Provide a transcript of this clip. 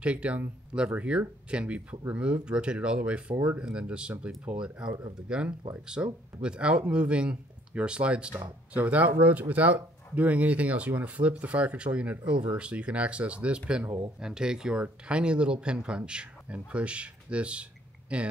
Takedown lever here can be removed, rotated all the way forward, and then just simply pull it out of the gun like so, without moving your slide stop. So without doing anything else, you want to flip the fire control unit over so you can access this pinhole and take your tiny little pin punch and push this in.